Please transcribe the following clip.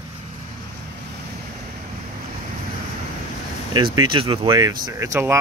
Is beaches with waves. It's a lot